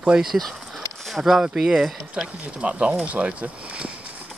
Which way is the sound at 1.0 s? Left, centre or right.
Centre.